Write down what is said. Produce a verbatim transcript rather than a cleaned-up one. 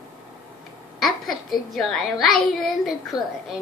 I put the jar right in the corner.